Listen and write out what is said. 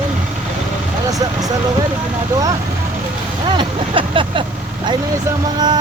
Sa lugar, ginagawa. Ay, ng isang mga.